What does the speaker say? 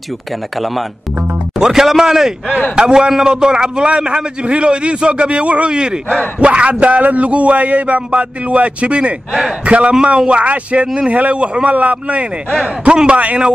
YouTube-keena Kalamaan. War Kalamaanay, abwaan nabadoon Cabdulaahi Maxamed Jibriil oo idiin soo gabiyey wuxuu yidhi: wax caddaalad lagu waayey baan baadil waajibine, Kalamaan wacaasheed nin helay wax uma laabnayne, runbaa ina.